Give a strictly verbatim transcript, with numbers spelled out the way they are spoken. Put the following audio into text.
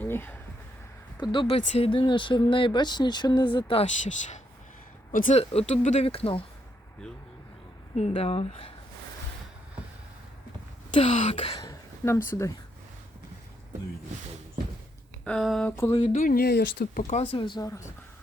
Мені подобається єдине, що в неї, бач, нічого не затащиш. Оце отут буде вікно. Да. Так, нам сюди. Не видишь, пожалуйста. Е, коли йду, ні, я ж тут показую зараз.